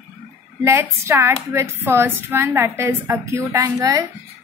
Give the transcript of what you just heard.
Let's start with first one, that is acute angle.